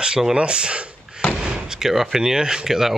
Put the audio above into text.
That's long enough. Let's get her up in the air, get that